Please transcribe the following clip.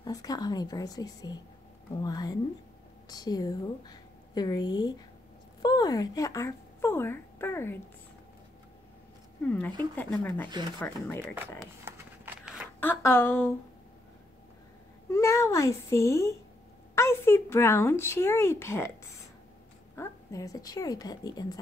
Let's count how many birds we see. 1, 2, 3, 4. There are 4 birds. I think that number might be important later today. Uh-oh. Now I see. I see brown cherry pits. Oh, there's a cherry pit, the inside.